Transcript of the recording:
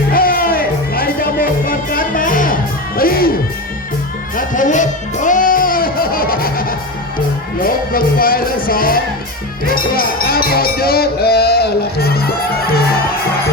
เฮ้ยใครจะหมดก่อนกันมา ตี ณัฐวุฒิโอ้ย ล้มลงไปทั้งสองเรียกว่าอาหมดยกเออละ